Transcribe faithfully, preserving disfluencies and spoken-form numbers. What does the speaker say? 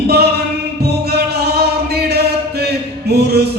Bhavan പുകളാർന്നിടത്ത് മുറു.